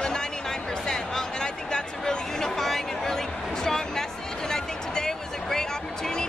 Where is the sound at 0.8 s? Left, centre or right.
Centre.